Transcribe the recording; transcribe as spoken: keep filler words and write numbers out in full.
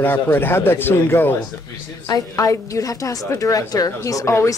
Opera. How'd that scene go? I, I, you'd have to ask the director. He's always